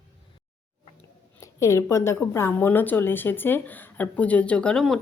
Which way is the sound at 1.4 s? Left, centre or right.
Centre.